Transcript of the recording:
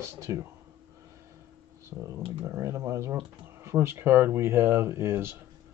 2. So let me get my randomizer up. First card we have is